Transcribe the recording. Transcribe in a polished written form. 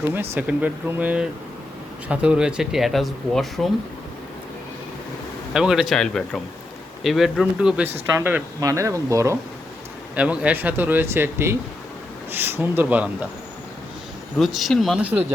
রুমে সেকেন্ড বেডরুমের সাথেও রয়েছে একটি অ্যাটাচ ওয়াশরুম এবং এটা চাইল্ড বেডরুম। এই বেডরুমটিও বেশ স্ট্যান্ডার্ড মানের এবং বড়, এবং এর সাথেও রয়েছে একটি সুন্দর বারান্দা। রুচিশীল মানুষ হলে।